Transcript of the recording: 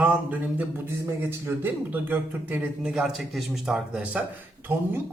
Kağan döneminde Budizme geçiliyor değil mi? Bu da Göktürk Devleti'nde gerçekleşmişti arkadaşlar. Tonyuk